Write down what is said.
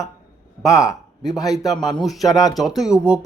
বা বিবাহিতা মানুষ যারা যতই উপভোগ।